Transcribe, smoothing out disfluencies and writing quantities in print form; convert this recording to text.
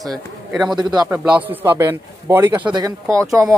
এটার মধ্যে কিন্তু আপনি ব্লাউজ পিস পাবেন। বডি কাজটা দেখেন।